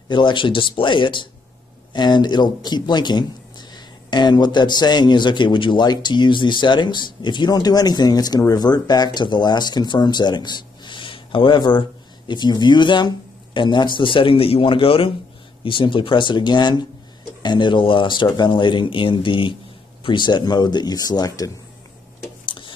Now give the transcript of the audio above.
It'll actually display it, and it'll keep blinking. And what that's saying is, okay, would you like to use these settings? If you don't do anything, it's going to revert back to the last confirmed settings. However, if you view them, and that's the setting that you want to go to, you simply press it again, and it'll start ventilating in the preset mode that you've selected.